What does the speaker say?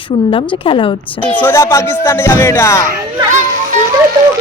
শুনলাম যে খেলা হচ্ছে। সোজা পাকিস্তানে যাবে এটা।